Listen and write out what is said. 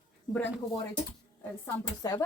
Бренд говорить сам про себе.